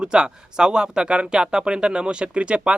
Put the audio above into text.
पुढचा सहावा हप्ता, कारण की आतापर्यंत नमो शेतकरीचे 5